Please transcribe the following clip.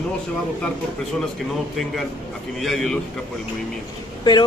No se va a votar por personas que no tengan afinidad ideológica por el movimiento. Pero